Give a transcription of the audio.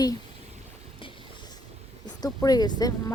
স্তূপ পড়ে গেছে।